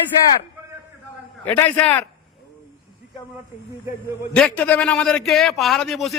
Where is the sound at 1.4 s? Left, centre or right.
Centre.